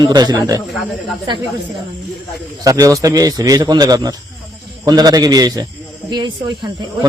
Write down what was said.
কোথায় ছিলেন তাই? চাকরি করছিলাম আমি। চাকরি অবস্থায় বিয়ে হয়েছে? বিয়ে হয়েছে কোন জায়গা আপনার? কোন জায়গা থেকে বিয়ে হয়েছে? বিয়ে হয়েছে ওইখান থেকে।